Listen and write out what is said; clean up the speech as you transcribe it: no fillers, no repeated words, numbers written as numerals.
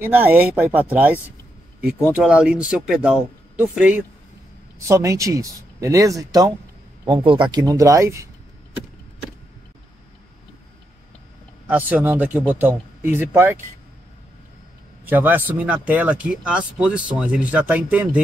E na R para ir para trás e controlar ali no seu pedal do freio, somente isso, beleza? Então vamos colocar aqui no drive, acionando aqui o botão Easy Park, já vai assumir na tela aqui as posições, ele já está entendendo.